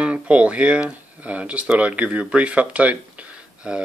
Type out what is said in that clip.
Paul here. Just thought I'd give you a brief update.